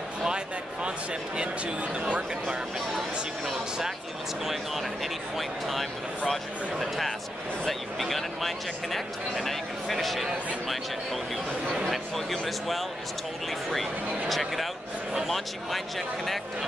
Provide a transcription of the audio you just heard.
Apply that concept into the work environment so you can know exactly what's going on at any point in time with a project or with a task that you've begun in Mindjet Connect, and now you can finish it in Mindjet CoHuman. And CoHuman as well is totally free. Check it out. We're launching Mindjet Connect.